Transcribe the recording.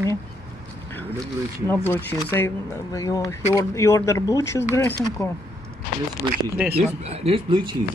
No blue cheese. No blue cheese. You order blue cheese dressing or? There's blue cheese. This one. There's blue cheese.